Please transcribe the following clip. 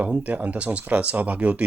राहून त्या अंत्यसंस्कारात सहभागी होतील.